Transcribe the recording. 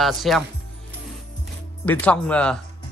Xem bên trong.